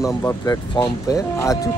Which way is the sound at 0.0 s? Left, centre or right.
Centre.